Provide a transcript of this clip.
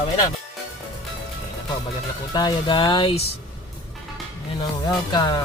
Bye na. Ayan na po, balik na po tayo, guys. Ayan o, welcome.